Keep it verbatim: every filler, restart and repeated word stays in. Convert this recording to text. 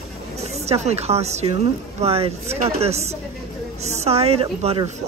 It's definitely costume, but it's got this side butterfly.